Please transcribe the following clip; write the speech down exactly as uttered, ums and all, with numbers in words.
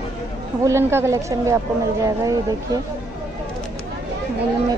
Woollen का collection भी आपको मिल जाएगा। ये देखिए वुलन में।